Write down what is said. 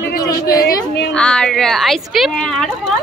আর ice cream.